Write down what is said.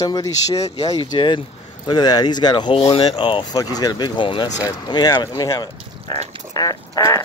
Somebody's shit? Yeah, you did. Look at that. He's got a hole in it. Oh, fuck. He's got a big hole in that side. Let me have it. Let me have it.